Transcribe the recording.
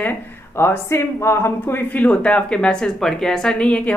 हैं। सेम हमको भी फील होता है आपके मैसेज पढ़ के। ऐसा नहीं है कि।